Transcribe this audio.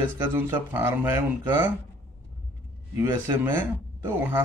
का जो सा फार्म है उनका यूएसए में, तो वहाँ।